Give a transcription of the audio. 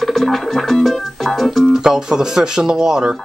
Look out for the fish in the water.